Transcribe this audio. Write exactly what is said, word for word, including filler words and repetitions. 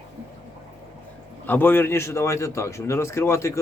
Або, вірніше, давайте так, щоб не розкривати.